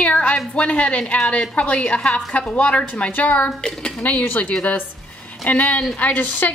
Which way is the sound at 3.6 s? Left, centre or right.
Centre.